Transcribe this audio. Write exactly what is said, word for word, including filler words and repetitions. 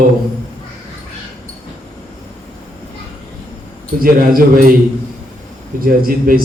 પૂજ્ય રાજુભાઈ, પૂજ્ય અજીતભાઈ.